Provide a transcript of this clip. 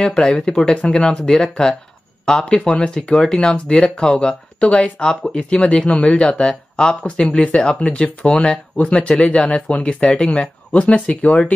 Privacy protection के नाम से दे रखा है, आपके फ़ोन में सिक्योरिटी नाम से दे रखा होगा। तो गाइस आपको इसी में देखने को मिल जाता है। आपको सिंपली से अपने जो फ़ोन है उसमें चले जाना है, फ़ोन की सेटिंग में, उसमें सिक्योरिटी।